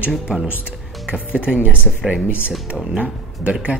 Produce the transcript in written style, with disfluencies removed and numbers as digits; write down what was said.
ጃፓን ውስጥ ከፍተኛ ስፍራ የሚሰጠውና በርካታ